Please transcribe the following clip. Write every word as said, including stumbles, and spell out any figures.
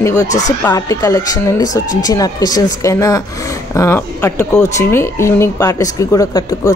ఇవి వచ్చేసి party collection అండి. సో చిన్న చిన్న అకేషన్స్కైనా కట్టుకోవచ్చు ఇవి. ఈవినింగ్ పార్టీస్కి కూడా కట్టుకోవచ్చు.